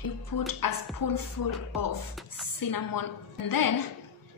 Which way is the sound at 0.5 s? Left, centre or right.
Left.